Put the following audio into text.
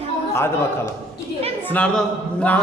Hadi bakalım. Sınavdan.